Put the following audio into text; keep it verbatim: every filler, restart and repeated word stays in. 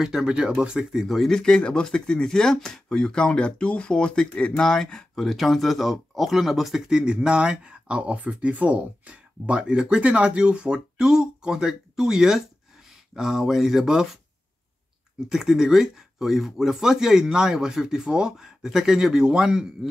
Temperature above sixteen. So in this case, above sixteen is here. So you count there are two, four, six, eight, nine. So the chances of Auckland above sixteen is nine out of fifty-four. But if the question asks you for two contact two years, uh, when it's above sixteen degrees. So if the first year is nine over fifty-four, the second year will be one.